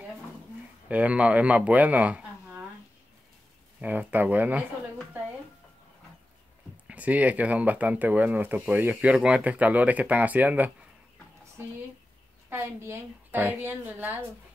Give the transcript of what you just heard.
Es más bueno. Ajá. Está bueno. Eso le gusta a él. Sí, es que son bastante buenos los topollillos. Peor con estos calores que están haciendo. Sí, caen bien. Cae bien lo helado.